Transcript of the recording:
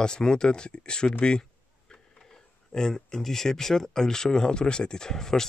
Smoothed should be. And in this episode I will show you how to reset it. First